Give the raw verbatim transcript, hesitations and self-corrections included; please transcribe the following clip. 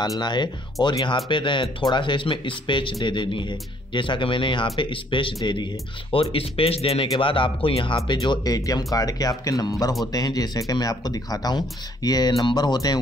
डालना है और यहाँ पे थोड़ा सा इसमें स्पेस दे देनी है, जैसा कि मैंने यहाँ पे स्पेस दे दी है। और स्पेस देने के बाद आपको यहाँ पे जो A T M card के आपके नंबर होते हैं, जैसे कि मैं आपको दिखाता हूँ, ये नंबर होते हैं।